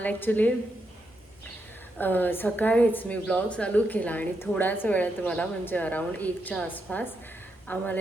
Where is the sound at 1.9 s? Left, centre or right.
Centre.